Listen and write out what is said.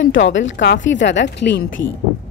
Towel काफ़ी ज़्यादा clean थी।